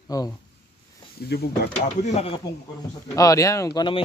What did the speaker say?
Oh. Medyo bugat. Ah, pwede nakakapong ko mo sa Oh, diha ko na may.